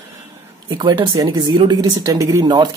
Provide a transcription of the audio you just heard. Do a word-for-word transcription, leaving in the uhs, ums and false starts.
Equator से यानी कि जीरो डिग्री से ten degree north.